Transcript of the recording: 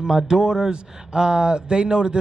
My daughters, they know that